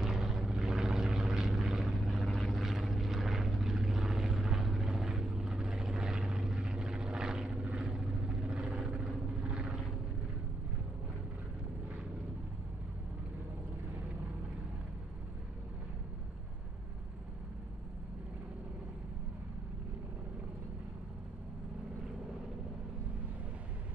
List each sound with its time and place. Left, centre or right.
0.0 s vehicle: centre